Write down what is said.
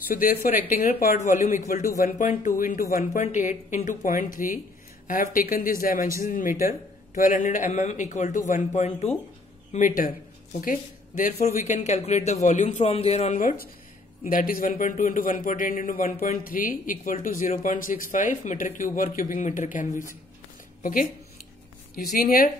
So therefore rectangular part volume equal to 1.2 into 1.8 into 0.3. I have taken these dimensions in meter, 1200 mm equal to 1.2 meter. Okay, therefore we can calculate the volume from there onwards, that is 1.2 into 1.8 into 1.3 equal to 0.65 meter cube or cubic meter can we say. Okay, you see in here.